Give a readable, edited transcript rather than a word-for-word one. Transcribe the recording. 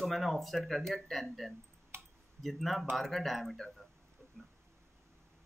तो मैंने ऑफसेट कर दिया 10 10, जितना बार का डायमीटर था उतना।